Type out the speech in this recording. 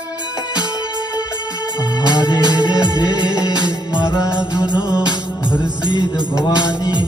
હારે રે જે મારા ગુનો હરસિદ્ધ ભવાની.